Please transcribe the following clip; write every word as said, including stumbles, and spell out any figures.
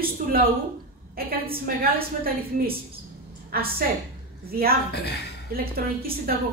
Του λαού έκανε τις μεγάλες μεταρρυθμίσεις. ΑΣΕΠ, Διαύγεια, ηλεκτρονική συνταγογράφηση.